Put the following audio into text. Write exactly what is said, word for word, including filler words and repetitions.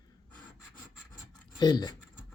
elli.